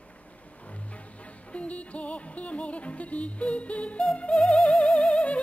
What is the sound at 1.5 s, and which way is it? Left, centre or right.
Music, left.